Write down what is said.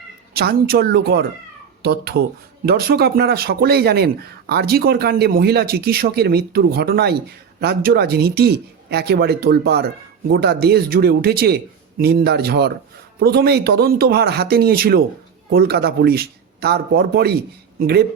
চাঞ্চল্যকর তথ্য। দর্শক, আপনারা সকলেই জানেন আরজিকর কাণ্ডে মহিলা চিকিৎসকের মৃত্যুর ঘটনায় রাজ্য রাজনীতি একেবারে তোলপাড়, গোটা দেশ জুড়ে উঠেছে নিন্দার ঝড়। প্রথমেই তদন্তভার হাতে নিয়েছিল কলকাতা পুলিশ, তার পরপরই।